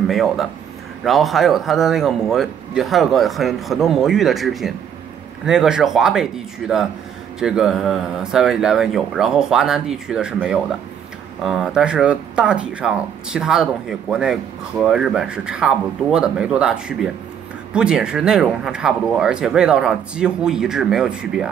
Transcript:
没有的。然后还有它的那个魔，还有个很多魔芋的制品，那个是华北地区的这个 7-Eleven 有，然后华南地区的是没有的。但是大体上其他的东西，国内和日本是差不多的，没多大区别。不仅是内容上差不多，而且味道上几乎一致，没有区别。